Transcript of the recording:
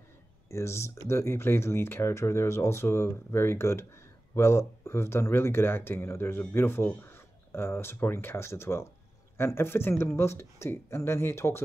He plays the lead character. There's also a very good, well, who've done really good acting. You know, there's a beautiful supporting cast as well, and everything the most. And then he talks.